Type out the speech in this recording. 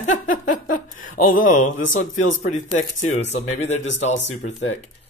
Although, this one feels pretty thick too, so maybe they're just all super thick.